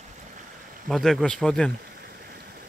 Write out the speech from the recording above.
Mada je gospodin